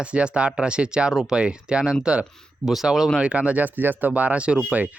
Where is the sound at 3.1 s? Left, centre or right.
Right.